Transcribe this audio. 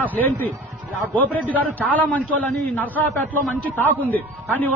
అసలు ఏంటి? ఆ గోపిరెడ్డి గారు చాలా మంచోళ్ళని ఈ నరసరావుపేటలో మంచి టాక్ ఉంది. కానీ.